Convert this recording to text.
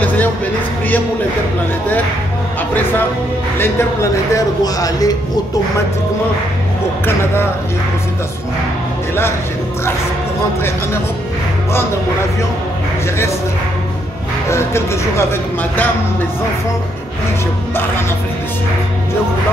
Le Seigneur vous bénisse, priez pour l'interplanétaire. Après ça, l'interplanétaire doit aller automatiquement au Canada et aux États-Unis. Et là, je trace pour rentrer en Europe, prendre mon avion. Je reste quelques jours avec madame, mes enfants, et puis je pars en Afrique du Sud. Dieu voulant.